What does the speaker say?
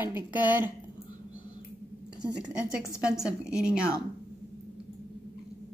To be good because it's expensive eating out.